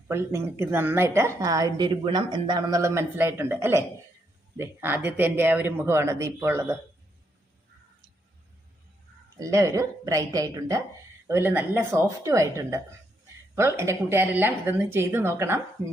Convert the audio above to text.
അപ്പോൾ നിങ്ങൾക്ക് നന്നായിട്ട് അതിന്റെ ഒരു ഗുണം എന്താണെന്നുള്ളത് മനസ്സിലായിട്ടുണ്ട് അല്ലേ? ആദ്യത്തെ എന്റെ ആ ഒരു മുഖമാണത് ഇപ്പോൾ ഉള്ളത്. നല്ല ഒരു ബ്രൈറ്റ് ആയിട്ടുണ്ട്, അതുപോലെ നല്ല സോഫ്റ്റും ആയിട്ടുണ്ട്. അപ്പോൾ എന്റെ കൂട്ടുകാരെല്ലാം ഇതൊന്ന് ചെയ്ത് നോക്കണം.